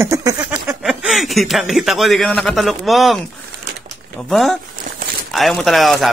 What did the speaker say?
Kitang-kita ko, di ka na nakatalukbong. Aba? Ayaw mo talaga ako sa